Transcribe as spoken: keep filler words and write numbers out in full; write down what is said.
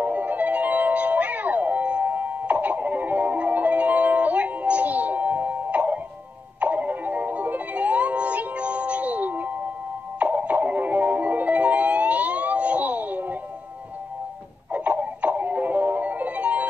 Twelve. Fourteen. Sixteen. Eighteen.